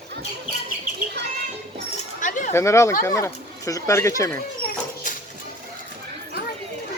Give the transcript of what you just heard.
Kenara alın kenara. Çocuklar geçemiyor.